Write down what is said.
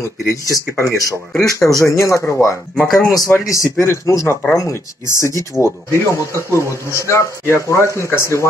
Периодически помешиваем. Крышкой уже не накрываем. Макароны сварились, теперь их нужно промыть и сцедить воду. Берем вот такой вот друшляк и аккуратненько сливаем.